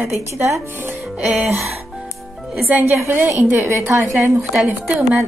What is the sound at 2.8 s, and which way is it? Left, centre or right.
A woman's voice, right.